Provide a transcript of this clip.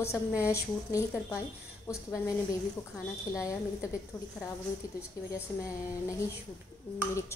वो सब मैं शूट नहीं कर पाई। उसके बाद मैंने बेबी को खाना खिलाया। मेरी तबीयत थोड़ी ख़राब हुई थी तो इसकी वजह से मैं नहीं शूट, मेरी इच्छा।